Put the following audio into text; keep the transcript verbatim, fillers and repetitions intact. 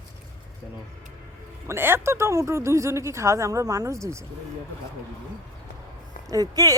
কেন? মানে এত টমেটো দুইজনে কি খাওয়া যায়? আমরা মানুষ দুইজন। কে?